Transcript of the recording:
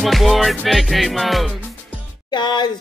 Aboard vacay mode. Guys.